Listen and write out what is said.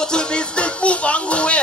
To business, move and go away.